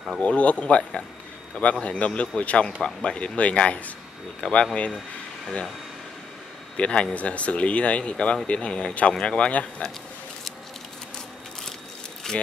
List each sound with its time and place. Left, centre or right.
0.2 s speech: left
6.8 s speech: left
12.2 s speech: centre